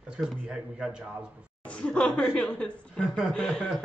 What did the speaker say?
That's because we got jobs before. So realistic.